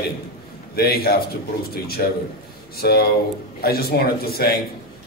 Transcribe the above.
They have to prove to each other. So I just wanted to thank.